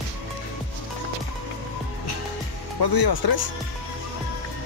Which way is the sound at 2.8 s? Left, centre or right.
Left.